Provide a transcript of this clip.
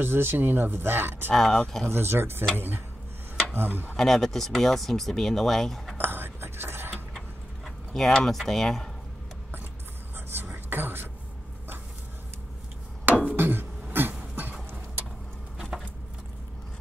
Positioning of that. Oh, okay. Of the Zert fitting. I know, but this wheel seems to be in the way. I just gotta... You're almost there. That's where it goes.